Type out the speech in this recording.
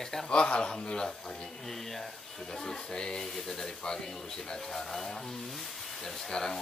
Sekarang. Wah, alhamdulillah pagi. Iya. Sudah selesai kita dari pagi ngurusin acara. Dan sekarang.